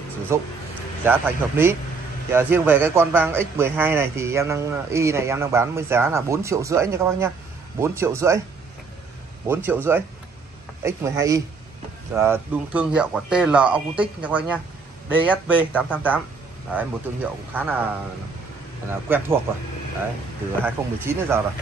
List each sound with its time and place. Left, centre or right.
0.3 s speech: centre
9.5 s speech: centre
18.9 s speech: centre
20.6 s speech: centre